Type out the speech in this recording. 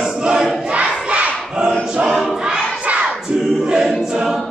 Like a child to enter.